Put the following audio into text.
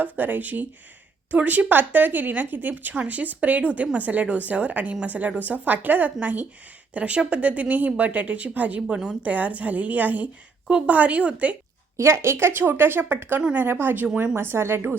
करायची. थोडीशी पातळ केली ना की ती छानशी स्प्रेड होते मसाला डोस्यावर आणि मसाला डोसा फाटला जात नाही. तर अशा पद्धतीने ही बटाट्याची भाजी बनवून तयार झालेली आहे. खूप भारी होते. या एका छोट्याशा पटकन होणाऱ्या भाजीमुळे मसाला डोसा.